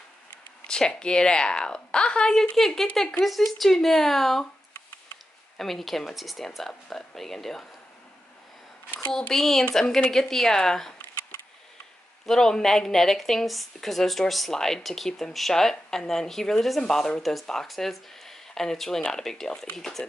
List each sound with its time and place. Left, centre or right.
0.7 s speech: centre
5.6 s speech: centre
9.3 s speech: centre
12.3 s speech: centre
17.2 s speech: centre